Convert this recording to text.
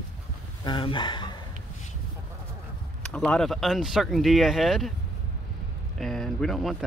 A lot of uncertainty ahead, and we don't want that.